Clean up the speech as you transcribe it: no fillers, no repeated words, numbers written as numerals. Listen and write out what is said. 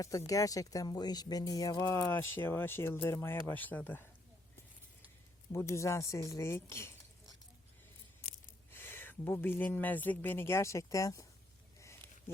Artık gerçekten bu iş beni yavaş yavaş yıldırmaya başladı. Bu düzensizlik, bu bilinmezlik beni gerçekten.